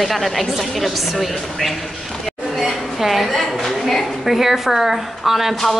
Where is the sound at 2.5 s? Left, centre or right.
Centre.